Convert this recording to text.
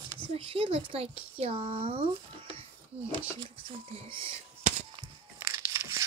This is what she looks like, y'all. Yeah, she looks like this.